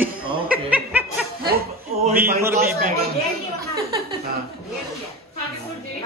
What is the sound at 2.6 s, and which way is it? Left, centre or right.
Speech, right.